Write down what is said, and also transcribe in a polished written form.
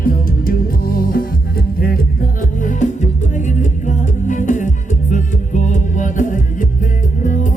เจ้าอยู่ แห่งใด อยู่ใกล้หรือไกล สุดโกว่าได้ยินเพลงร้อ